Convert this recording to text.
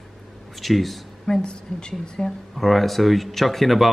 Of cheese. Minced and cheese, yeah. All right, so you chuck in about